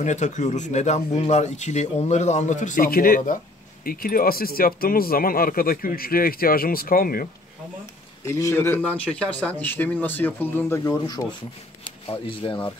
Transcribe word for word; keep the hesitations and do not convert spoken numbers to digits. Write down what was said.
Öne takıyoruz? Neden bunlar ikili? Onları da anlatırsan İkili- bu arada. İkili asist yaptığımız zaman arkadaki üçlüye ihtiyacımız kalmıyor. Elini Şimdi- yakından çekersen işlemin nasıl yapıldığını da görmüş olsun izleyen arkadaşlar.